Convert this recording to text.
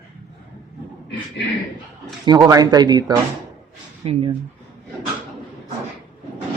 Yung kumain tayo dito. Yun yun.